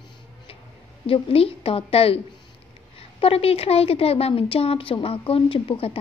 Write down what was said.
យប់នេះតទៅ។ ព័ត៌មានខ្លីក៏ត្រូវបានបញ្ចប់។ សូមអរគុណចំពោះការ